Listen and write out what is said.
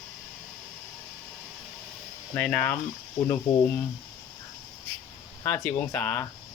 ในน้ำอุณหภูมิ 50 องศา